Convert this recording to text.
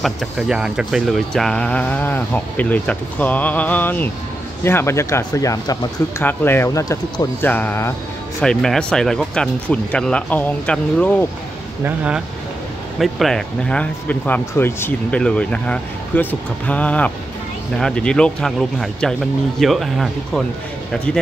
ปั่นจักรยานกันไปเลยจ้า เหาะไปเลยจ้าทุกคน นี่ฮะบรรยากาศสยามกลับมาคึกคักแล้วนะจ๊ะทุกคนจ๋าใส่แมสใส่อะไรก็กันฝุ่นกันละอองกันโรคนะฮะ ไม่แปลกนะฮะเป็นความเคยชินไปเลยนะฮะเพื่อสุขภาพนะฮะเดี๋ยวนี้โรคทางลมหายใจมันมีเยอะฮะทุกคนแต่ที่